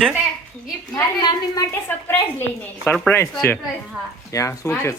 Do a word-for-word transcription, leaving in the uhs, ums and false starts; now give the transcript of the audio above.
મારી મામી માટે સરપ્રાઈઝ લઈને આવી. સરપ્રાઈઝ છે? હા. ત્યાં શું છે?